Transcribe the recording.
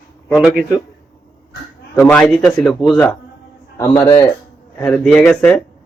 বলো কিছু। তো মাই দিতেছিল পূজা, আমারে হ্যাঁ দিয়ে গেছে।